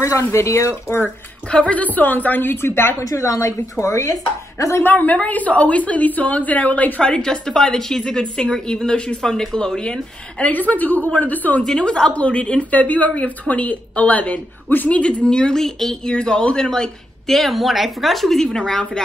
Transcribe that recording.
On video or covers of songs on YouTube back when she was on like Victorious. And I was like, Mom, remember I used to always play these songs and I would like try to justify that she's a good singer even though she was from Nickelodeon. And I just went to Google one of the songs and it was uploaded in February of 2011, which means it's nearly 8 years old. And I'm like, damn, one, I forgot she was even around for that.